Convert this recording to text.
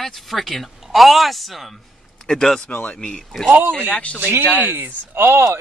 That's freaking awesome. It does smell like meat. Holy It actually jeez. Does. Oh,